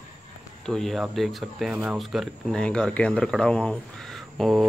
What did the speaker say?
तो ये आप देख सकते हैं, मैं उस घर, नए घर के अंदर खड़ा हुआ हूँ। और।